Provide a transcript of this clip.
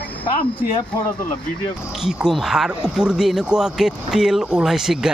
কামচিহে photo তোলা ভিডিঅ'। কি ক'ম, হাড় ওপৰ দি এনেকুৱাকে তেল ওলাইছে।